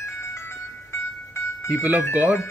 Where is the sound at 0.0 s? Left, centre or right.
Left.